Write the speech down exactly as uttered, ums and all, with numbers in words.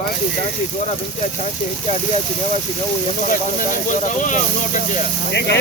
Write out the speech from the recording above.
પાંસી, છ્યાસી, ચોરા પંચ્યાસી, છ્યાસી, એક્યાસી, અઠ્યાસી, નેવાસી, નેવું, એકાણું, બાણું, ત્રાણું, ચોરા પંચાણું.